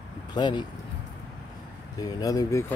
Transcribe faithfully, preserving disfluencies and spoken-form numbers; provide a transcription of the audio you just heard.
Plenty. Dig another big hole.